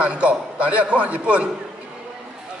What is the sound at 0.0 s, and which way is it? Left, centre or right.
A man's voice, right.